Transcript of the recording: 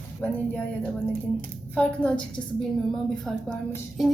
Vanilya ya da vanilin. Farkını açıkçası bilmiyorum ama bir fark varmış.